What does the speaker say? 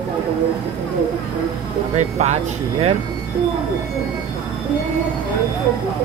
被罚钱。